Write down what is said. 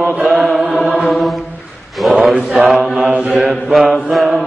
Той стана жертва за